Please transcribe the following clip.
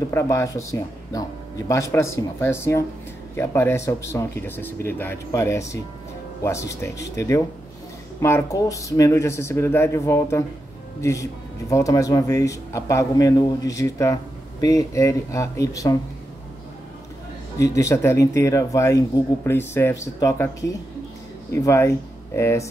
Para baixo assim, ó. Não, de baixo para cima. Faz assim, ó, que aparece a opção aqui de acessibilidade, aparece o assistente, entendeu? Marcou o menu de acessibilidade, volta, de volta mais uma vez, apaga o menu, digita PLAY, deixa a tela inteira, vai em Google Play Service, toca aqui e vai.